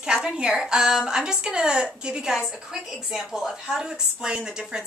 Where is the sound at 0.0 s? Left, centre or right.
Centre.